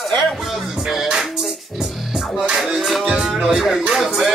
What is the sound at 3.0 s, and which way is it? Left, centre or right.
Music, centre.